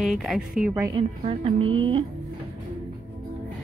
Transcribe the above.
I see right in front of me.